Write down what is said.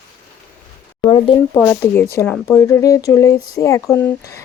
পরের দিন পড়াতে গিয়েছিলাম, পড়ে টড়িয়ে চলে এসেছি। এখন।